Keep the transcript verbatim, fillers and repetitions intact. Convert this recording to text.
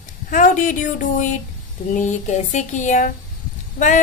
How did you do it? तुमने ये कैसे किया? Why?